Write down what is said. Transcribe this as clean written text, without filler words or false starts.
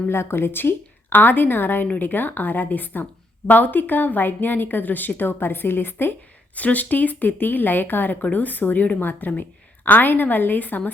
కొలిచి ఆదినారాయణుడిగా ఆరాధిస్తాం. భౌతిక వైజ్ఞానిక దృష్టితో పరిశీలిస్తే సృష్టి స్థితి లయకారకుడు సూర్యుడు మాత్రమే. ఆయన వల్లే సమస్త.